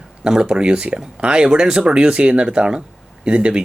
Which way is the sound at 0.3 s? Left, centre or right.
Centre.